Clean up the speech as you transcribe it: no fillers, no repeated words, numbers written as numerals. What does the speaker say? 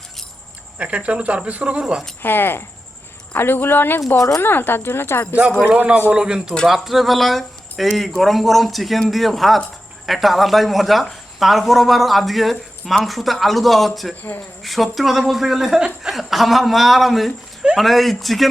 এক একটা আলু 4 পিস করে করবা? হ্যাঁ, আলুগুলো অনেক বড় না, তার জন্য 4 পিস। যা বলো না বলো, কিন্তু রাত্রেবেলায় এই গরম গরম চিকেন দিয়ে ভাত একটা আলাদাই মজা। তারপর আবার আজকে মাংসতে আলু দেওয়া হচ্ছে। সত্যি কথা বলতে গেলে আমার মা আর আমি মানে এই চিকেন।